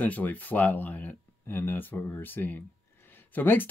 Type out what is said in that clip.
Essentially flatline it, and that's what we were seeing. So it makes